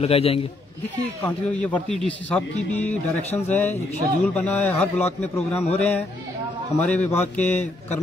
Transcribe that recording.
लगाए जाएंगे? देखिए, कंटिन्यू ये वर्ती डीसी साहब की भी डायरेक्शंस है, एक शेड्यूल बना है, हर ब्लॉक में प्रोग्राम हो रहे हैं। हमारे विभाग के कर्म।